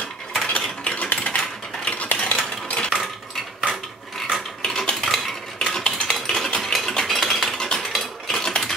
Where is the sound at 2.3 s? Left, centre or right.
Centre.